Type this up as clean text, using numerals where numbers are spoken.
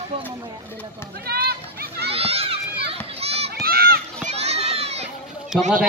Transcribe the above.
Po mamaya, De La Torre. Pakote.